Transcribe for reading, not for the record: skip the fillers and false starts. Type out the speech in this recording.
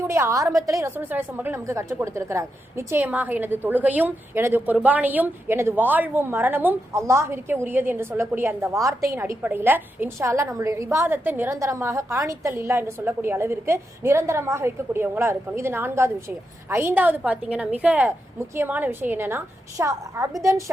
ஆரம்பத்திலே ரசூல் ஸல்லல்லாஹு அலைஹி வஸல்லம் அவர்கள் நமக்கு கற்றுக் கொடுத்திருக்கிறார். நிச்சயமாக எனது தொழுகையும் எனது குர்பானியும் எனது வாழ்வும் மரணமும் அல்லாஹ்விற்கே உரியது என்று சொல்லக்கூடிய அந்த வார்த்தையின் அடிப்படையில் இன்ஷா அல்லாஹ் நம்மளுடைய இபாதத்தை நிரந்தரமாக காணித்தல் இல்லா என்று சொல்லக்கூடிய அளவிற்கு நிரந்தரமாக வைக்கக்கூடியவங்களா இருக்கணும். இது நான்காவது விஷயம். ஐந்தாவது பார்த்தீங்கன்னா மிக முக்கியமான விஷயம் என்னன்னா, அப்தன்.